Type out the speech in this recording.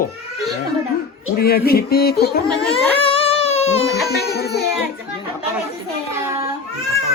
우리 그냥 귀 삑 할까? 한번 할까? 아빠 해주세요. 아빠 해주세요.